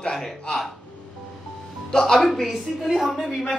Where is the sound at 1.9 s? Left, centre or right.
Centre.